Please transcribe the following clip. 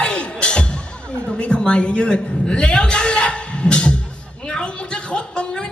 นี่ตรงนี้ทำไมอะยืด เหลวยันเล็บ เงามึงจะคบมึงไหม